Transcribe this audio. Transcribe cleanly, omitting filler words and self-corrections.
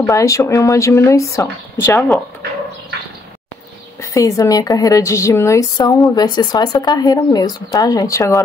Baixo e uma diminuição. Já volto. Fiz a minha carreira de diminuição, vai ser só essa carreira mesmo, tá, gente? Agora